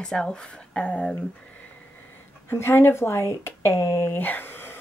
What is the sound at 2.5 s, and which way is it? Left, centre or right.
Speech, left.